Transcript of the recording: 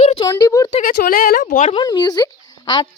চণ্ডীপুর থেকে চলে এলো বর্মন মিউজিক। আর।